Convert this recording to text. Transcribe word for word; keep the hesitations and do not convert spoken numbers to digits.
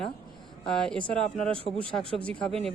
না। এছাড়া আপনারা সবুজ শাকসবজি খাবেন।